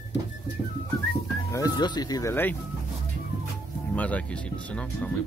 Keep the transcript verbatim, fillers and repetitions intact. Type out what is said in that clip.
¿Ves? Yo sí, sí, de ley. Más aquí sí, no, está muy